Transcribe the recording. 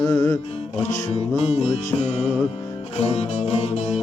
açılacak kanat.